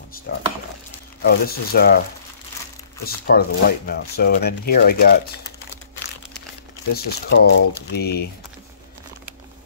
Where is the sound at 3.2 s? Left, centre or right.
Left.